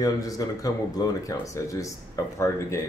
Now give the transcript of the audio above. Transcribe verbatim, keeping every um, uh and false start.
I'm just gonna come with blown accounts. That's just a part of the game.